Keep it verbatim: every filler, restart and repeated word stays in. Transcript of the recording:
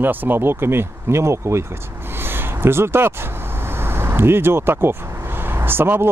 Самоблоками не мог выехать. Результат видео таков. Самоблок.